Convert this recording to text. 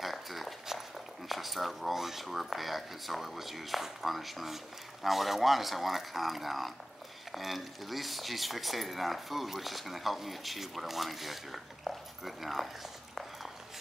Hectic, and she'll start rolling to her back, and so it was used for punishment. Now what I want is I want to calm down. And at least she's fixated on food, which is going to help me achieve what I want to get here. Good now.